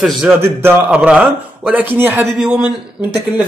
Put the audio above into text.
سجل ضد ابراهام، ولكن يا حبيبي هو من تكلف.